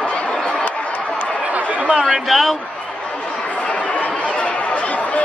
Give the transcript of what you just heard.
Come on, Randall.